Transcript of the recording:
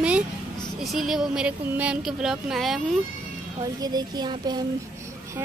में, इसीलिए वो मेरे को, मैं उनके ब्लॉग में आया हूँ। और ये देखिए यहाँ पे हम हैं।